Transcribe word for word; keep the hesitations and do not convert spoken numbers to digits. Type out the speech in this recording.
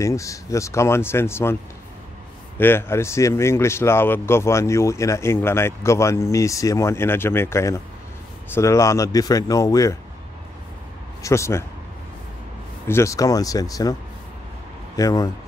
Things, just common sense, man. Yeah, the same English law will govern you in England, it govern me same one in a Jamaica, you know. So the law not different nowhere. Trust me. It's just common sense, you know. Yeah, man.